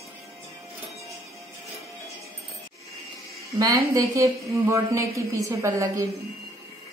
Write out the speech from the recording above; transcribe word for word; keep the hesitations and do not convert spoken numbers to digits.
Ma'am देखिए boat neck की पीछे पल्ला की।